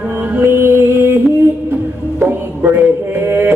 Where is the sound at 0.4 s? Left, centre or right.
Right.